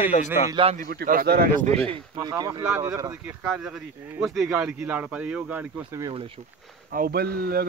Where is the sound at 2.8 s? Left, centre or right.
Right.